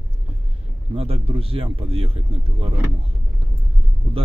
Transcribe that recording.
Надо к друзьям подъехать на пилораму. Куда